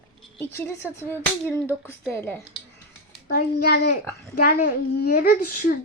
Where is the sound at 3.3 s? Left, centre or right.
Left.